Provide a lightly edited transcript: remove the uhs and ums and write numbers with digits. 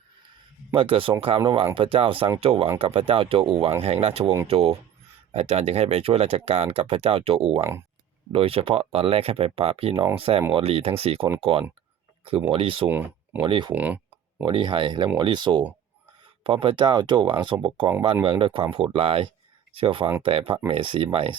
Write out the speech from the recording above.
เมื่อเกิดสงครามระหว่างพระเจ้าซังโจ้หวังกับพระเจ้าโจอู่หวังแห่งราชวงศ์โจ อาจารย์จึงให้ไปช่วยราชการกับพระเจ้าโจอู่หวัง โดยเฉพาะตอนแรกให้ไปปราบพี่น้องแซ่หมัวหลี่ทั้งสี่คนก่อน คือหมัวลี่ซุง หมัวลี่หุง หมัวลี่ไห่และหมัวลี่โซ เพราะพระเจ้าโจหวังทรงปกครองบ้านเมืองด้วยความโหดร้าย เชื่อฟังแต่พระมเหสีใหม่